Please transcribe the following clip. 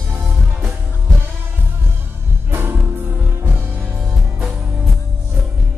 (no speech)